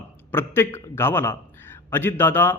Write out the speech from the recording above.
प्रत्येक गावाला अजितदादा.